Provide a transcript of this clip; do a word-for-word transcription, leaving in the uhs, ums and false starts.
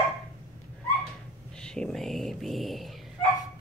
She may be.